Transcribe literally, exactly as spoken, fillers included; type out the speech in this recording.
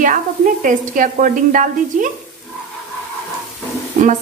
आप अपने टेस्ट के अकॉर्डिंग डाल दीजिए।